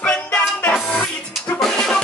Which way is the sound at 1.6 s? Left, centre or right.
Centre.